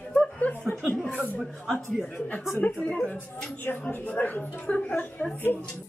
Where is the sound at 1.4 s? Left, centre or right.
Centre.